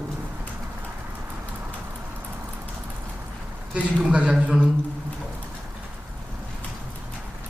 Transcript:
퇴직금까지 안 주는.